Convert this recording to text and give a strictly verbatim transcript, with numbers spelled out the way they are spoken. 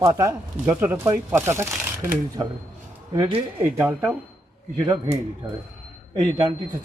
পাতা যতটা পারি পাতাটা ফেলে দিতে হবে, ফেলে দিয়ে এই ডালটাও কিছুটা ভেঙে দিতে হবে। এই ডালটিতে।